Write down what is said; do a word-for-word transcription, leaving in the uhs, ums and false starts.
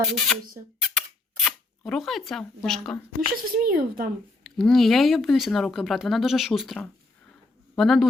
Рухайся. Рухається мушка? Ну, сейчас возьми ее там. Ні, я її боюся на руки брати, вона дуже шустра. Вона дуже.